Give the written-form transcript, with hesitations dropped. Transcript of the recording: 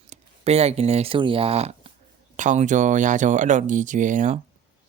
ပေးလိုက်ခင်လဲဆုတွေကထောင်ကျော်ရာကျော်အဲ့လိုကြီးကျွေးနော်။